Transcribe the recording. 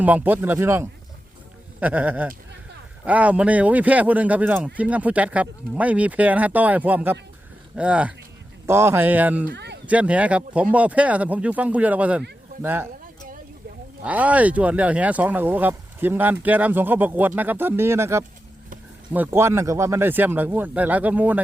มองปดนี่แหละพี่น้อง อ้าวมานี่ผมมีแพ้ผู้หนึ่งครับพี่น้องทีมงานผู้จัดครับ ไม่มีแพ้นะฮะต่อให้พร้อมครับ เออ ต่อให้อันเจียนแหครับ ผมบ่แพ้แต่ผมอยู่ฟังผู้เดียวแล้วว่าซั่นนะ ไอ้จวดแล้วแหสองนะโอ้ครับทีมงานแกดำส่งเข้าประกวดนะครับท่านนี้นะครับ เมื่อก้อนนั่นก็ว่ามันได้เสียมหลายผู้ได้หลายก็มูนะ